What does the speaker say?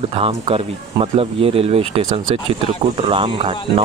धाम करवी, मतलब ये railway station से चित्रकूट रामघाट 9